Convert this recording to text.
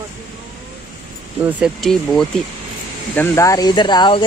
तो सेफ्टी बहुत ही दमदार। इधर आओगे।